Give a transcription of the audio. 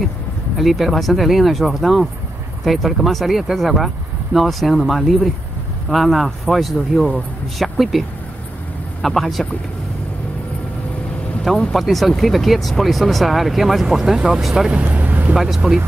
Ali pela Barra de Santa Helena, Jordão, território Camaçari, até desaguar no Oceano Mar Livre, lá na foz do rio Jacuípe, na Barra de Jacuípe. Então, um potencial incrível aqui, a despoluição dessa área aqui é mais importante, a obra histórica que vai despolir.